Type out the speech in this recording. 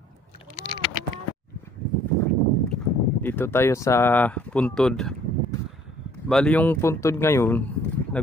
Dito tayo sa puntod. Bali yung puntod ngayon,